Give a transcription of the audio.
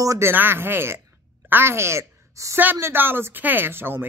Than I had. I had $70 cash on me.